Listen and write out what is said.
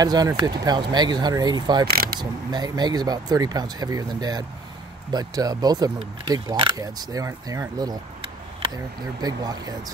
Dad is 150 pounds. Maggie's 185 pounds. So Maggie's about 30 pounds heavier than Dad. But both of them are big blockheads. They aren't little. They're big blockheads.